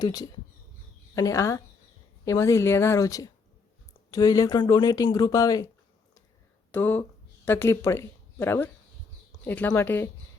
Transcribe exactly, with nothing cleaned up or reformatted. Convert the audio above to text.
છે અને આ એમાંથી લેનારો છે. જો electron donating group આવે તો તકલીફ પડે, બરાબર? એટલા માટે.